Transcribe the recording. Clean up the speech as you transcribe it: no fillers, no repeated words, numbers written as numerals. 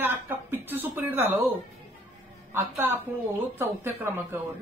अख्खा picture superhit झाला हो. आता आपण वळू चौथ्या क्रमांकावर.